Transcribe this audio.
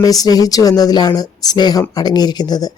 സ്നേഹിച്ചു എന്നതിലാണ് സ്നേഹം അടങ്ങിയിരിക്കുന്നത്.